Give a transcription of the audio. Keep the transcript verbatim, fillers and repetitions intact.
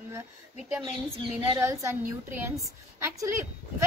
Vitamins, minerals and nutrients. Actually.